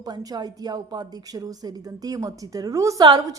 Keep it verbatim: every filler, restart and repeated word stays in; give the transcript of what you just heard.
ಪಂಚಾಯಿತಿಯ ಉಪಾಧ್ಯಕ್ಷರು ಸೇರಿದಂತೆ ಮತ್ತಿತರರು ಸಾರ್ವಜನಿಕ.